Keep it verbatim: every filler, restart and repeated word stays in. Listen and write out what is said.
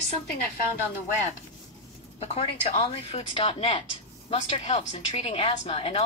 Something I found on the web. According to only foods dot net, mustard helps in treating asthma and